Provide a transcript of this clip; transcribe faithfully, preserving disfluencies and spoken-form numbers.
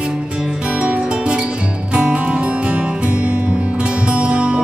(no speech)